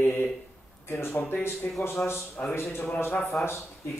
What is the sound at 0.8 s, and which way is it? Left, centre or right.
Speech, left.